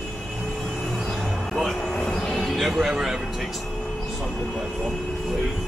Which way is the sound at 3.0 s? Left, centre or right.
Centre.